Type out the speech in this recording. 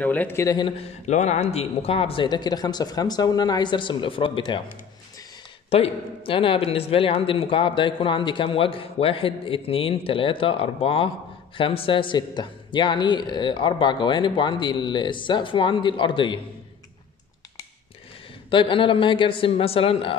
يا ولاد كده هنا لو أنا عندي مكعب زي ده كده 5 في 5، وان أنا عايز ارسم الافراد بتاعه. طيب أنا بالنسبة لي عندي المكعب ده يكون عندي كام وجه؟ 1 2 3 4 5 6، يعني 4 جوانب، وعندي السقف وعندي الأرضية. طيب أنا لما هاجي ارسم مثلا.